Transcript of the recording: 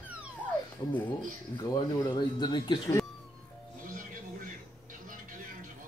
అమ్మో, ఇంకా వాడిని కూడా ఇద్దరిని ఎక్కించుకు.